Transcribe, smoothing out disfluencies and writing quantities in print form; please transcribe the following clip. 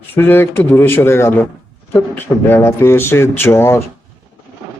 সুজয় একটু দূরে সরে গেল। বেড়াতে এসে জ্বর।